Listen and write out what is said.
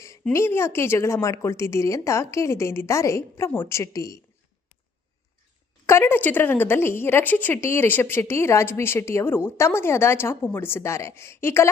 ನೀವ್ಯಾಕೆ ಜಗಳ ಮಾಡ್ಕೊಳ್ತಿದ್ದೀರಿ ಅಂತ ಕೇಳಿದೆ ಎಂದಿದ್ದಾರೆ ಪ್ರಮೋದ್ ಶೆಟ್ಟಿ. ಕನ್ನಡ ಚಿತ್ರರಂಗದಲ್ಲಿ ರಕ್ಷಿತ್ ಶೆಟ್ಟಿ, ರಿಷಬ್ ಶೆಟ್ಟಿ, ರಾಜ್ ಬಿ ಶೆಟ್ಟಿ ಅವರು ತಮ್ಮದೇ ಆದ ಛಾಪು ಮೂಡಿಸಿದ್ದಾರೆ. ಈ ಕಲಾ.